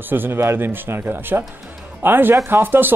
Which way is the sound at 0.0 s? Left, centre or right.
Right.